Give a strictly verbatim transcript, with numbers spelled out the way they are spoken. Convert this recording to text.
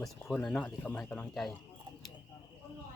บิดสุขคนเลยเนาะที่เข้ามาให้กำลังใจ